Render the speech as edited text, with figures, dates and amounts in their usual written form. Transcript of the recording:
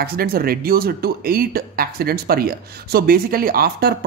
Accidents reduced to 8 accidents per year. So basically after